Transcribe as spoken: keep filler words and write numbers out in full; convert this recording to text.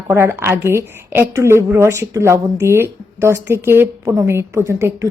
করার আগে একটু লেবু রস, একটু লবণ দিয়ে দশ থেকে পনেরো মিনিট পর্যন্ত একটু।